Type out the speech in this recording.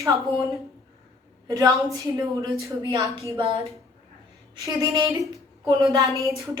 স্বপন রং ছিল উড়োছবি আঁকিবার। সেদিনের কোনো দানে ছোট।